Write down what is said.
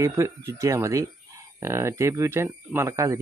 Tape ചുറ്റിയാൽ മതി. Tape ചുറ്റാൻ മറക്കാതിരിക്കുക.